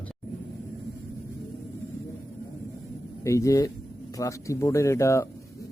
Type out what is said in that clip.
এই যে ট্রাস্টি বোর্ডের এটা।